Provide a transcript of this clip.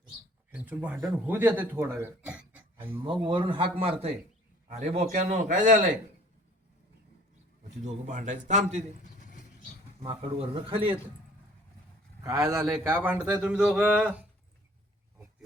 त्यांचं भांडण होऊ देते थोडा वेळ आणि मग वरून हाक मारतय, अरे बोक्यानो, काय झालंय? मग ती दोघं भांडायचं थांबते. ते माकड वरनं खाली येत, काय झालंय, काय भांडताय तुम्ही दोघं? मग ते